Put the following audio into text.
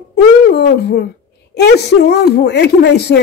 Um ovo. Esse ovo é que vai ser